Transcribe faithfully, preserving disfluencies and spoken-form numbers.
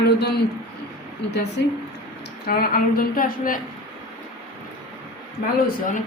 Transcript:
আলুর দম নিতেছি, কারণ আলুর দমটা আসলে ভালো হয়েছে অনেক।